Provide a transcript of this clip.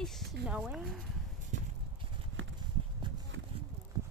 Snowing?